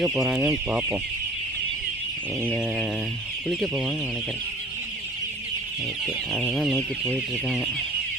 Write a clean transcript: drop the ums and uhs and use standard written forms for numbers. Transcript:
போகிறாங்கன்னு பார்ப்போம். அவங்க குளிக்க போவாங்கன்னு நினைக்கிறேன். ஓகே, அதை தான் நோக்கி போயிட்டுருக்காங்க.